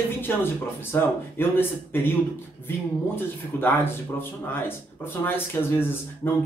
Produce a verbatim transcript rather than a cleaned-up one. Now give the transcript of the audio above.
vinte anos de profissão, eu nesse período vi muitas dificuldades de profissionais. Profissionais que às vezes não